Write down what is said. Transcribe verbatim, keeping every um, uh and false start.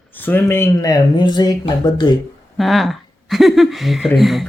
Swimming ને music ને બધું. હા. ફ્રીનું.